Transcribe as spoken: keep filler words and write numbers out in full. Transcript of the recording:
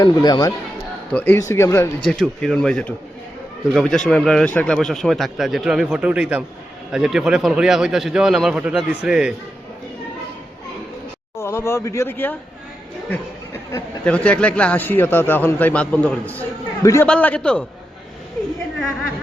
বলে আমার। তো এই হচ্ছে কি আমরা জেঠু, হিরণময় জেঠু। দুর্গাপূজার সময় আমরা রেজিস্টার ক্লাবে সবসময় থাকতাম। জেঠু আমি ফটো উঠাইতাম, আর জেঠু পরে ফোন করিয়া কইতা, সুজন, আমার ফটোটা দিস রে। ও আমার বাবা ভিডিও দেখিয়া দেখো একলা একলা হাসি, ওটা তখন তাই মাত বন্ধ করে দিচ্ছে। ভিডিও ভাল লাগে তো।